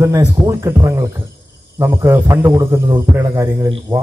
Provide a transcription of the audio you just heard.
തന്നെ സ്കൂൾ കെട്ടിടങ്ങൾക്ക് നമുക്ക് ഫണ്ട് കൊടുക്കുന്നത് ഉൾപ്പെടെയുള്ള കാര്യങ്ങളിൽ.